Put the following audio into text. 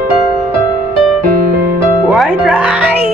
White rice!